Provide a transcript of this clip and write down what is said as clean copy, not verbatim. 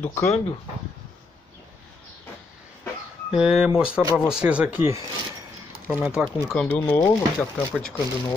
Do câmbio. Mostrar para vocês aqui. Vamos entrar com um câmbio novo, aqui a tampa de câmbio novo.